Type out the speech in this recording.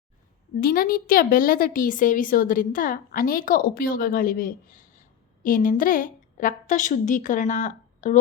ದಿನನಿತ್ಯ ಬೆಲ್ಲದ ಟೀ ಸೇವಿಸೋದ್ರಿಂದ ಅನೇಕ ಉಪಯೋಗಗಳಿವೆ. ಏನೆಂದರೆ ರಕ್ತ ಶುದ್ಧೀಕರಣ.